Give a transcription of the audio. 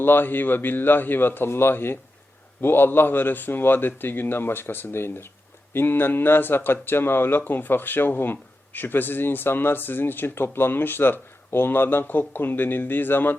Vallahi ve billahi ve tallahi, bu Allah ve Resul'ün vaat ettiği günden başkası değildir. İnnen nâse kad cema'u lekum fahşevhum. Şüphesiz insanlar sizin için toplanmışlar. Onlardan korkun denildiği zaman.